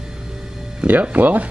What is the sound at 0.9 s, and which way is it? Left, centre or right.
Speech, right.